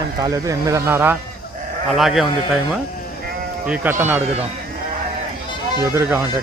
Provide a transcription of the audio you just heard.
కాలేదు, 8:30 అలాగే ఉంది టైము. ఈ కట్టను అడుగుదాం, ఎదురుగా ఉండే.